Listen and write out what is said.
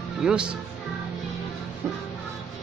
Yus.